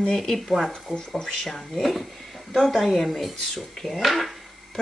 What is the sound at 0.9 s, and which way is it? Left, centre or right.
Speech, centre.